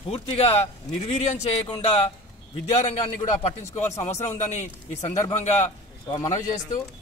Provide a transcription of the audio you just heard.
పూర్తిగా నిర్వీర్యం చేయకుండా విద్యారంగాన్ని కూడా పట్టించుకోవాల్సిన అవసరం ఉందని ఈ సందర్భంగా మనవి చేస్తూ.